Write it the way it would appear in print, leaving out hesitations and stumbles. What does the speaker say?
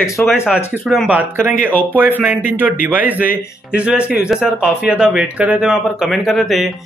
So guys आज की video हम बात करेंगे Oppo F19 जो डिवाइस है, इस डिवाइस के यूजर्स यार काफी ज्यादा वेट कर रहे थे, वहां पर कमेंट कर रहे थे।